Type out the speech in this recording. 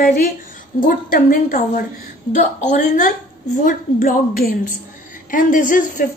Very good tumbling tower, the original wood block games, and this is